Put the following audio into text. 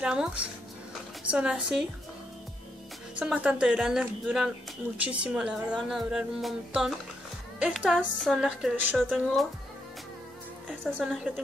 Gramos. Son así. Son bastante grandes, duran muchísimo, la verdad, van a durar un montón. Estas son las que yo tengo. Estas son las que tengo.